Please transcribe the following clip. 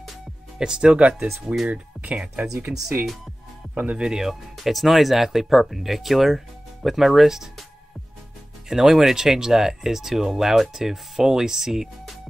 It's still got this weird cant, as you can see from the video. It's not exactly perpendicular with my wrist. And the only way to change that is to allow it to fully seat.